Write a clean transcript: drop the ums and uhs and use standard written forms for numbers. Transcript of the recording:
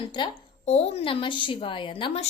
ಮಂತ್ರ ಓಂ ನಮಃ ಶಿವಾಯ ನಮಃ.